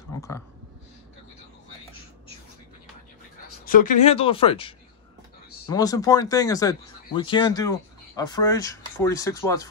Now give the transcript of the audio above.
Okay. So it can handle a fridge. The most important thing is that we can do a fridge, 46 watts.